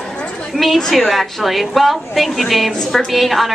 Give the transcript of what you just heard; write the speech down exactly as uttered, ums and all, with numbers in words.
Me too, actually. Well, thank you, James, for being on our